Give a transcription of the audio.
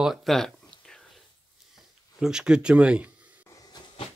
Like that. Looks good to me.